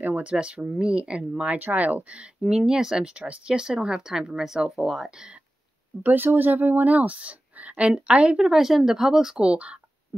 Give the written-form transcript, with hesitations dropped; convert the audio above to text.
And what's best for me and my child. I mean, yes, I'm stressed. Yes, I don't have time for myself a lot. But so is everyone else. And even if I send them to public school,